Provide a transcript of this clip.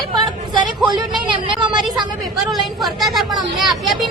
પણ સરે ખોલ્યું જ નહીં ને એમને અમારી સામે પેપરો લઈને ફરતા હતા, પણ અમને આપ્યા બી.